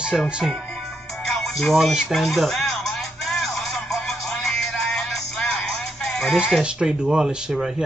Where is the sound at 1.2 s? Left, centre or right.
Centre.